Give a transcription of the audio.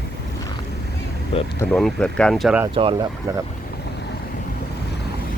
เปิดถนนเปิดการจราจรแล้วนะครับ